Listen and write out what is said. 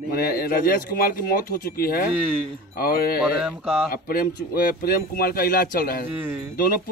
माने राजेश कुमार की मौत हो चुकी है जी। और प्रेम कुमार का इलाज चल रहा है। दोनों।